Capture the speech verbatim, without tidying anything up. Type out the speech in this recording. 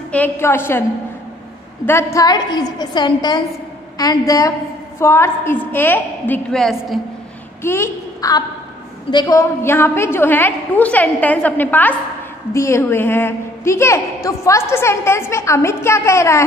A question. The third is a sentence and the fourth is a request. कि आप देखो, यहाँ पे जो है टू सेंटेंस अपने पास दिए हुए हैं, ठीक है। तो फर्स्ट सेंटेंस में अमित क्या कह रहा है?